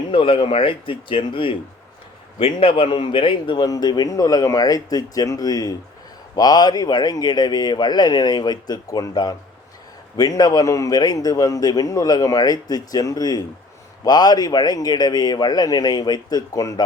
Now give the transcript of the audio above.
விண்ணுலகம் அழைத்துச் சென்று விண்ணவனும் விரைந்து வந்து விண்ணுலகம் அழைத்துச் சென்று வாரி வழங்கிடவே வள்ளலினை வைத்து கொண்டான். விண்ணவனும் விரைந்து வந்து விண்ணுலகம் அழைத்துச் சென்று வாரி வழங்கிடவே வள்ளலினை வைத்து கொண்டான்.